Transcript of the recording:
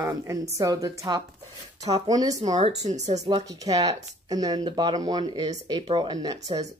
And so the top one is March, and it says Lucky Cat, and then the bottom one is April, and that says